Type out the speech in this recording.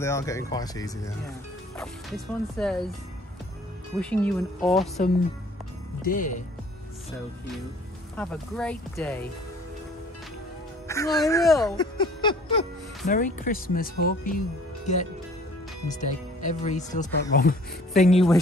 They are getting quite easy now. Yeah. This one says, wishing you an awesome day. So cute. Have a great day. I will. Merry Christmas. Hope you get, mistake, every still spelled wrong thing you wish.